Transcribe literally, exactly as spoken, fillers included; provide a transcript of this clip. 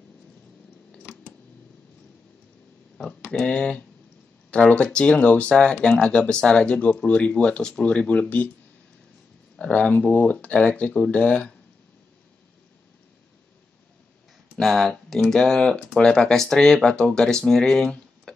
Oke, terlalu kecil nggak usah, yang agak besar aja dua puluh ribu atau sepuluh ribu lebih. Rambut elektrik udah. Nah, tinggal boleh pakai strip atau garis miring.